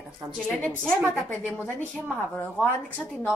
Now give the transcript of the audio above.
Και λένε ψέματα, παιδί μου, δεν είχε μαύρο. Εγώ άνοιξα την